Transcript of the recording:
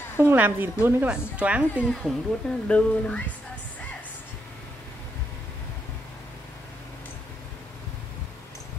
Không làm gì được luôn đấy các bạn, choáng kinh khủng luôn, đơ luôn.